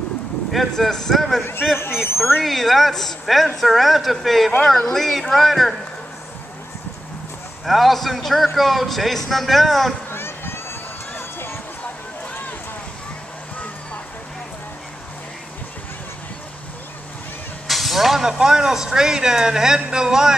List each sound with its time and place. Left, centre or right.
0.5 s a man's voice: centre
2.4 s a man's voice: centre
7.6 s a man's voice: centre
10.1 s a sound: left
17.6 s speech: centre